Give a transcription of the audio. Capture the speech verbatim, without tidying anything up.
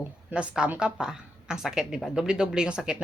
Na-scam ka pa. Ang sakit, di ba? Doble-doble yung sakit.